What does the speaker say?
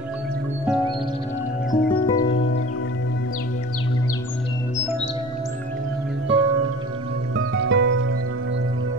(no speech)